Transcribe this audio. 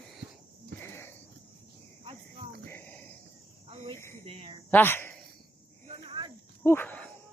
I'll wait you there. Ah. Whew.